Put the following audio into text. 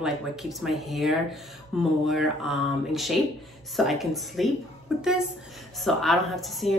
Like what keeps my hair more in shape so I can sleep with this, so I don't have to see.